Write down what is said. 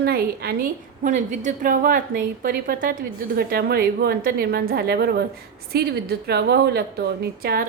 नाही आणि म्हणून विद्युत प्रवाह वाहत नाही. परिपथात विद्युत घटामुळे विभवांतर निर्माण झाल्याबरोबर स्थिर विद्युत प्रवाह वाहू लागतो आणि 4.